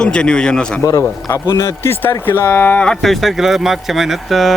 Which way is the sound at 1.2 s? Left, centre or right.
Left.